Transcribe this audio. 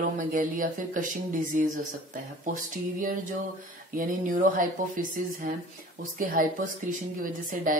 Acromegaly या फिर Cushing disease हो सकता है। पोस्टीरियर जो यानी न्यूरोहाइपोफिसिस है उसके हाइपोसिक्रीशन की वजह से।